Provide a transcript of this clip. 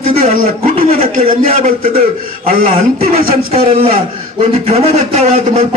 ಅಲ್ಲ ಕುಟುಂಬದಕ್ಕೆ ಅನ್ಯಾಯ ಬರ್ತದೆ, ಅಲ್ಲ ಅಂತಿಮ ಸಂಸ್ಕಾರ ಅಲ್ಲ ಒಂದು ಕ್ರಮಬದ್ಧವಾದ.